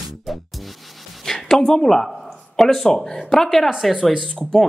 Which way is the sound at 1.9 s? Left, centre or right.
Centre.